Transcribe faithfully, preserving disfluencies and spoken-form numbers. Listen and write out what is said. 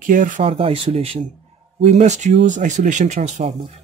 Care for the isolation. We must use isolation transformer.